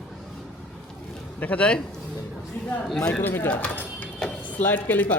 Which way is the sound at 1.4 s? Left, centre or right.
Left.